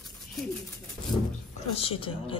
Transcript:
크러쉬드.